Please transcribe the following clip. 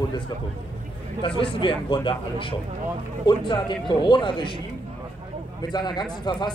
Bundesrepublik. Das wissen wir im Grunde alle schon. Unter dem Corona-Regime mit seiner ganzen Verfassung.